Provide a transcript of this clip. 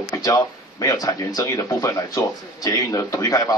比较没有产权争议的部分来做捷运的土地开发。